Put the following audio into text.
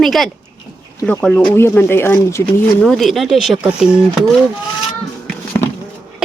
My God. Lo kaluoya man day ani jud niya, no, di na day siya katindog.